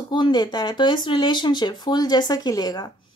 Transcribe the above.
सुकून देता है, तो इस रिलेशनशिप फूल जैसा खिलेगा।